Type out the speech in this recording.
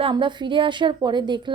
আমরা ফিরে আসার পরে দেখলাম।